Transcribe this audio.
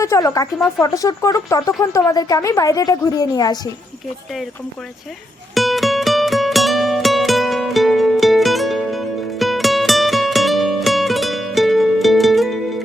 তো চলো কাকিমা ফটোশ্যুট করুক, ততক্ষণ তোমাদেরকে আমি বাইরেটা ঘুরিয়ে নিয়ে আসি। গেটটা এরকম করেছে।